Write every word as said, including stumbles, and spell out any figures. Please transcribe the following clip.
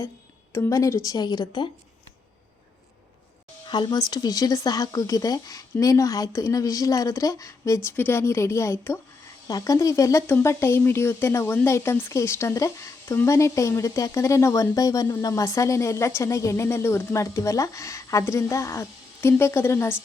ತುಂಬಾ ರುಚಿಯಾಗಿರುತ್ತೆ. ಆಲ್ಮೋಸ್ಟ್ ವಿಜಿಲು ಸಹ ಕೂಗಿದೆ, ಇನ್ನೇನು ಆಯಿತು. ಇನ್ನು ವಿಜಿಲ್ ಆರಿದ್ರೆ ವೆಜ್ ಬಿರಿಯಾನಿ ರೆಡಿ ಆಯಿತು. ಯಾಕಂದರೆ ಇವೆಲ್ಲ ತುಂಬ ಟೈಮ್ ಹಿಡಿಯುತ್ತೆ. ನಾವು ಒಂದು ಐಟಮ್ಸ್ಗೆ ಇಷ್ಟಂದರೆ ತುಂಬಾ ಟೈಮ್ ಹಿಡಿಯುತ್ತೆ. ಯಾಕಂದರೆ ನಾವು one by one ನಾವು ಮಸಾಲೆನೆಲ್ಲ ಚೆನ್ನಾಗಿ ಎಣ್ಣೆಯಲ್ಲಿ ಹುರ್ದು ಮಾಡ್ತೀವಲ್ಲ, ಅದರಿಂದ ತಿನ್ನಬೇಕಾದ್ರೂ ಅಷ್ಟೇ.